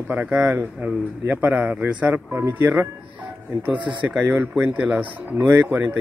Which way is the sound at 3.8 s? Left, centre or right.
Right.